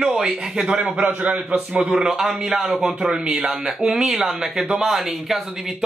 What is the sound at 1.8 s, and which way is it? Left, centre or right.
A man's voice, centre.